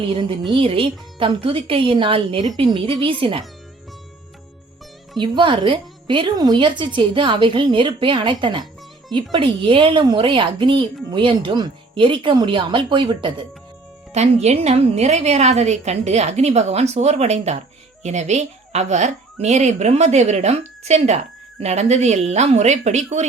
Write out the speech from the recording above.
இருந்து நீரை தம் துதிக்கையினால் நெருப்பின் மீது வீசின. இவ்வாறு பெரும் முயற்சி செய்து அவைகள் நெருப்பை அணைத்தன. இப்படி 7 முறை அக்னி முயன்றும் எரிக்க முடியாமல் போய்விட்டது. தன் எண்ணம் நிறைவேறாததைக் கண்டு அக்னி பகவான் சோர்வடைந்தார். எனவே அவர் நேரே பிரம்மதேவரிடம் சென்றார். நடந்தது எல்லாம் முறைப்படி கூறினார்.